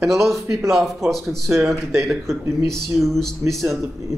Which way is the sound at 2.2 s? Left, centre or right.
Right.